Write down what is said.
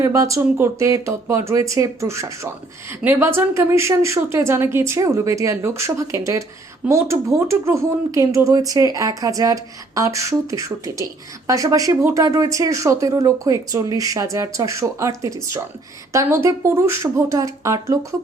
নির্বাচন করতে তৎপর রয়েছে প্রশাসন। নির্বাচন কমিশন সূত্রে জানা গিয়েছে, উলুবেড়িয়া লোকসভা কেন্দ্রের মোট ভোট গ্রহণ কেন্দ্র রয়েছে 1863টি। পাশাপাশি ভোটার রয়েছে 17,41,438 জন। তার মধ্যে পুরুষ ভোটার 8 লক্ষ।